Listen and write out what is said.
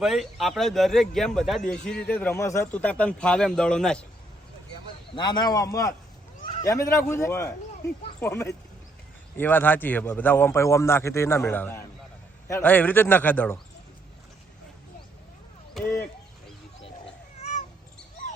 ભાઈ, આપણે દરેક ગેમ બધા દેશી રીતે જ રમે છે. તું તાર તને ફાવે એમ દડો નાખ. ના ના, અમર. એમ જ રાખવું છે? અમે. એ વાત સાચી છે. બધા ઓમ પછી ઓમ નાખે તો એ ના મેળાવે. હા, એવી રીતે જ નાખાય દડો. એક.